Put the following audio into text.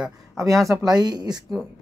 अब यहाँ सप्लाई इस।